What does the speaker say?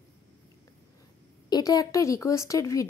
এটা একটা requested video.